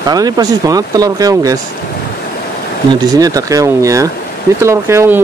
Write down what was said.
Karena ini persis banget telur keong guys. Nah, di sini ada keongnya. Ini telur keong.